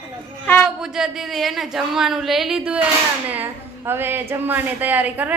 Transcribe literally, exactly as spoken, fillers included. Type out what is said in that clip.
હા, પૂજા દીદી એને જમવાનું લઈ લીધું હે અને હવે જમવાની તૈયારી કરે.